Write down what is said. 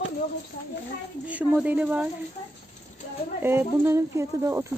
Şu modeli var. Bunların fiyatı da 30.